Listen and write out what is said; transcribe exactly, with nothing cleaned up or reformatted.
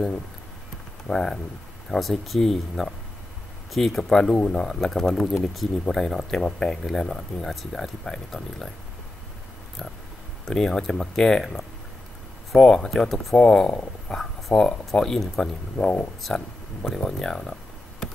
ງວ່າເຮົາໃຊ້ key ເນາະ key ກັບ value ເນາະ ແລ້ວກໍ value ຢູ່ໃນ key ນີ້ບໍ່ໄດ້ເນາະ ແຕ່ວ່າແປງໄດ້ແລ້ວເນາະ. ນີ້ອາດຊິອະທິບາຍໃນຕອນນີ້ເລີຍເນາະ. ຕົວນີ້ເຮົາຈະມາແກ້ເນາະ for ເຮົາຈະເອົາຕົວ for ອ່ະ for for in ກ່ອນນີ້ ມັນເວົ້າສັ້ນ ບໍ່ໄດ້ເວົ້າຍາວເນາະ.